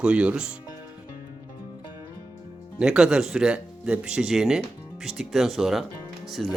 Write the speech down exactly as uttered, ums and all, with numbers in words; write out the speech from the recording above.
Koyuyoruz. Ne kadar sürede pişeceğini piştikten sonra sizlere.